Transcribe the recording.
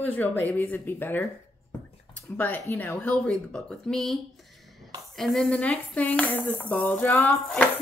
It was real babies, it'd be better. But, you know, he'll read the book with me. And then the next thing is this ball drop. It's